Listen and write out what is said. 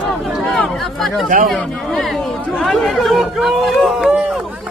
Ha fatto bene.